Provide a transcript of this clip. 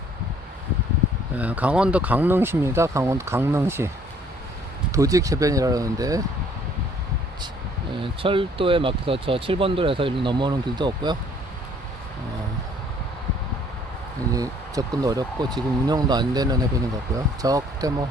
강원도 강릉시입니다. 강원도 강릉시 도직해변이라는데 철도에 막혀서 저 7번 도로에서 일로 넘어오는 길도 없고요. 이제 접근도 어렵고 지금 운영도 안 되는 해변인 것 같고요. 저 끝에 뭐.